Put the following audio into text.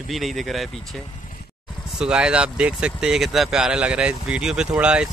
भी नहीं दिख रहा है पीछे। सो गाइस आप देख सकते हैं कितना प्यारा लग रहा है। इस वीडियो पे थोड़ा इस